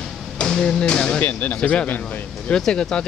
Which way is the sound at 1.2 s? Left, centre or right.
Left.